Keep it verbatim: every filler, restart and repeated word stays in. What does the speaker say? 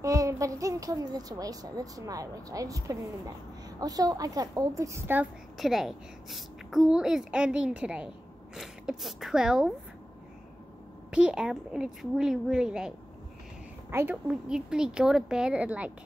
And but it didn't come this way, so this is my way. So I just put it in there. Also, I got all this stuff today. School is ending today. It's twelve P M and it's really, really late. I don't usually go to bed at like